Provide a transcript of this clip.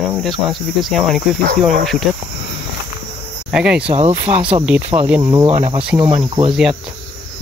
We just want to see if we can see a manicou. If you see one, we shoot it. Alright guys, so a little fast update for you know, I never seen no manicous yet.